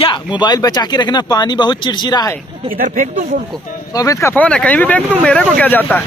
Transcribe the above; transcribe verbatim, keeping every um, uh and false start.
क्या मोबाइल बचा के रखना, पानी बहुत चिड़चिड़ा है। इधर फेंक दूं फोन को, शोभित का फोन है, कहीं भी फेंक दूं, मेरे को क्या जाता है।